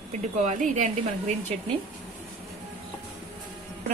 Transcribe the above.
పిండుకోవాలి. ఇదే అండి మన గ్రీన్ చట్నీ.